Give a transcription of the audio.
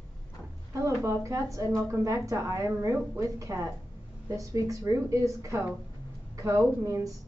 Hello, Bobcats, and welcome back to I Am Root with Kat. This week's root is ko. Ko means